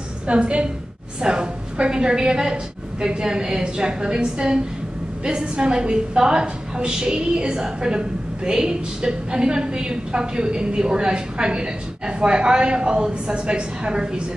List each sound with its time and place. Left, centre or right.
0.3 s a woman's voice: right